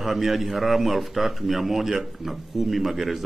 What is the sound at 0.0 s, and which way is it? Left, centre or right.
A man's voice, centre.